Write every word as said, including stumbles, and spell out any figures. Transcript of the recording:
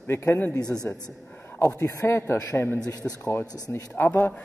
Wir kennen diese Sätze. Auch die Väter schämen sich des Kreuzes nicht. Aber